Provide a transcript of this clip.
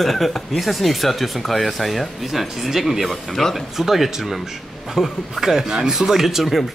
Niye sesini yükseltiyorsun Kaya sen ya? Bir saniye, çizilecek mi diye bakacağım. Bekle. Su da geçirmiyormuş. Kaya Yani- su da geçirmiyormuş.